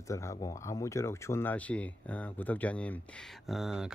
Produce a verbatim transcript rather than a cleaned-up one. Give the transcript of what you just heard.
하고 아무쪼록 추운 날씨 어, 구독자님 어,